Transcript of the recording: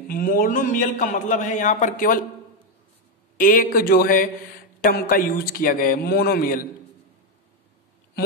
Monomial का मतलब है यहाँ पर केवल एक जो है टर्म का यूज किया गया है, मोनोमियल।